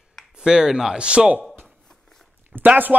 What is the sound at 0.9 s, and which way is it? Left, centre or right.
Speech, right.